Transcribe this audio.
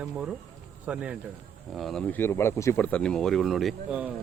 308 ಅಣ್ಣ. ನಮ್ಮ ವೀಕ್ಷಕರು ಭಾಳ ಖುಷಿ ಪಡ್ತಾರೆ ನಿಮ್ಮ ಹೋರಿಗಳು ನೋಡಿ.